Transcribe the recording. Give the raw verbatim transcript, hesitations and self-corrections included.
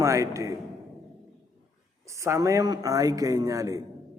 ആയിട്ട് സമയം ആയിക്കഴിഞ്ഞാൽ.